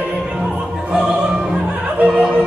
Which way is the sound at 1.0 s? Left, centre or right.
Centre.